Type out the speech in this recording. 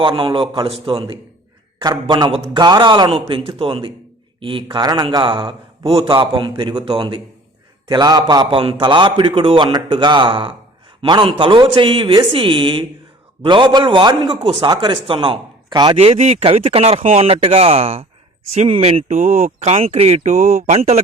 వాతావరణంలో కలుస్తోంది, కర్బన ఉద్గారాలను పెంచుతోంది. ఈ కారణంగా భూతాపం పెరుగుతోంది. తిలాపాపం తలాపిడుకుడు అన్నట్టుగా మనం తలో చెయ్యి వేసి గ్లోబల్ వార్మింగ్కు సహకరిస్తున్నాం. కాదేది కవిత కనర్హం అన్నట్టుగా సిమెంటు, కాంక్రీటు, పంటల.